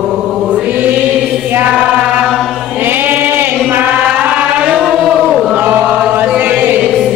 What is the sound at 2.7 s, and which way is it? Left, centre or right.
Choir, right.